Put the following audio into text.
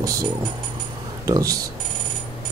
So, das.